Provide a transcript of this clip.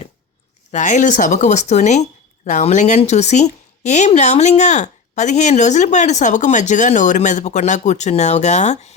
రాయలు సభకు వస్తూనే రామలింగాన్ని చూసి, ఏం రామలింగ, 15 రోజుల పాటు సభకు మధ్యగా నోరు మెదపకుండా కూర్చున్నావుగా,